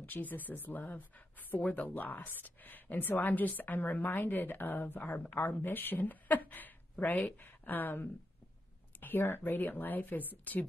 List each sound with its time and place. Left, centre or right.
0.0 s speech: left